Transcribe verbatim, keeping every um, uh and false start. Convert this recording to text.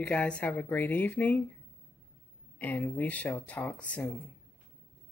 You guys have a great evening, and we shall talk soon.